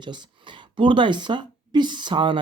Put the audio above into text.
Buradaysa bir sağına.